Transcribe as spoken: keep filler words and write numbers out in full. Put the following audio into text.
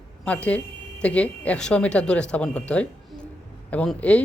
মাঠে থেকে একশো মিটার দূরে স্থাপন করতে হয় এবং এই।